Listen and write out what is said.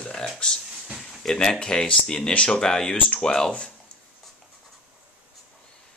The x. In that case, the initial value is 12.